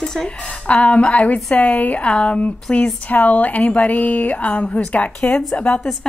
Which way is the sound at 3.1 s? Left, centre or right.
Left.